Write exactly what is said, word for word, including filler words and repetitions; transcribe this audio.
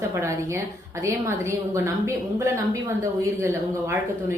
படாதீங்க. அதே மாதிரி உங்க நம்பி உங்களை நம்பி வந்த உயிர்களை, உங்க வாழ்க்கை துணை.